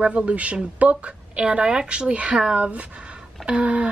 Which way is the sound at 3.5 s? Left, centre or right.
Right.